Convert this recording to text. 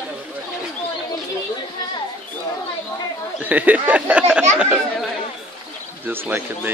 Just like a baby.